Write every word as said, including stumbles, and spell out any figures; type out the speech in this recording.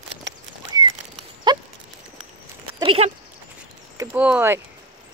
Come. Stubby, come. Good boy.